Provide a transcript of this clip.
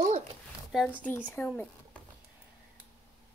Look, found Steve's helmet.